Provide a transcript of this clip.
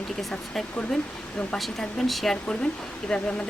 চ্যানেলটিকে সাবস্ক্রাইব করবেন এবং পাশে থাকবেন, শেয়ার করবেন। এভাবে আমাদের।